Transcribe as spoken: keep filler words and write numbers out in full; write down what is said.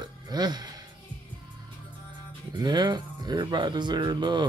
Eh. Yeah, everybody deserves love.